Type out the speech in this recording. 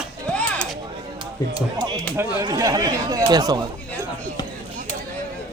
เป็นส่ง เปลี่ยนส่งครับ